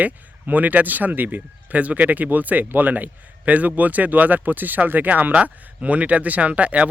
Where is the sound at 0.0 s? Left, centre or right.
Right.